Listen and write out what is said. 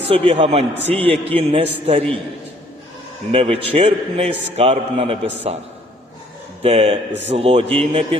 Собі гаманці, які не старіють, невичерпний скарб на небесах, де злодій не